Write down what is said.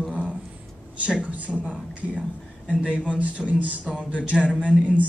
Czechoslovakia, and they want to install the German.